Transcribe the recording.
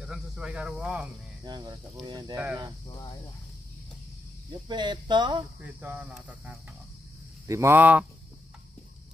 Kan sesuai karo wong. Ya ora sak kuwi ndek. Ya beda. Beda ana tekan. 5.